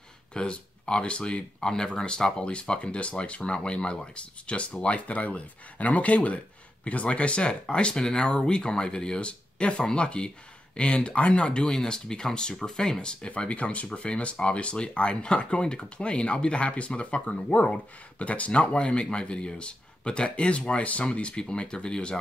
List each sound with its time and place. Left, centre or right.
0.3 s speech: centre